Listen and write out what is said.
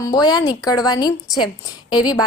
અંબોયા નીકળવાની છે એવી.